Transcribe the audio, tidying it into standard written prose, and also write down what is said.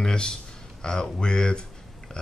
This with